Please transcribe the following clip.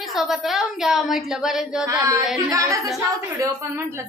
सोबत राहून घ्यावं म्हटलं, बरेच दिवस झाले यायला नाही भेटलं. व्हिडिओ पण म्हटलं.